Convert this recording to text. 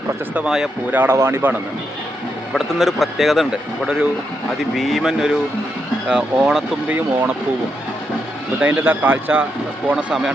പ്രശസ്തമായ പൂരാടവാണിഭാണെന്ന്. ഇവിടെ നിന്നൊരു പ്രത്യേകത ഉണ്ട്. ഇവിടെ ഒരു അതിഭീമൻ ഒരു ഓണത്തുമ്പിയും ഓണപ്പൂവും. അതിന്റെ കാഴ്ച പോണ സമയമാണ്.